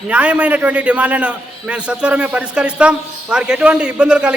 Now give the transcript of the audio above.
న్యాయమైనటువంటి డిమాండ్లను మేము సత్వరమే పరిష్కరిస్తాం. వారికి ఎటువంటి ఇబ్బందులు.